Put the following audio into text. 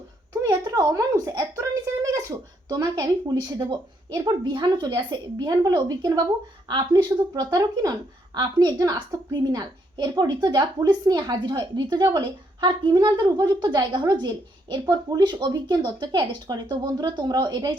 তুমি এতটা অমানুষ, এতটা নিচে নেমে গেছো, তোমাকে আমি পুলিশে দেবো। এরপর বিহানও চলে আসে। বিহান বলে, অভিজ্ঞানবাবু, আপনি শুধু প্রতারকই নন, আপনি একজন আস্ত ক্রিমিনাল। এরপর ঋতজা পুলিশ নিয়ে হাজির হয়। ঋতজা বলে, আর ক্রিমিনালদের উপযুক্ত জায়গা হলো জেল। এরপর পুলিশ অভিজ্ঞান দত্তকে অ্যারেস্ট করে। তো বন্ধুরা, তোমরাও এটাই।